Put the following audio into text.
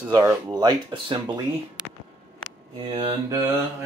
This is our light assembly, and